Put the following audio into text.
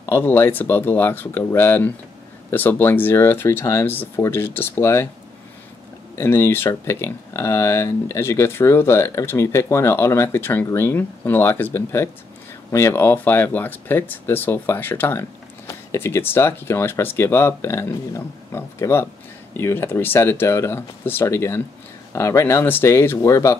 All the lights above the locks will go red. This will blink 0 3 times as a 4-digit display. And then you start picking. And as you go through, every time you pick one, it'll automatically turn green when the lock has been picked. When you have all 5 locks picked, this will flash your time. If you get stuck, you can always press give up and, give up. You would have to reset it though to start again. Right now in the stage, we're about